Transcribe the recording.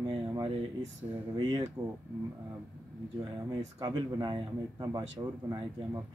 हमें हमारे इस रवैये को जो है हमें इस काबिल बनाए, हमें इतना बाशऊर बनाए कि हम।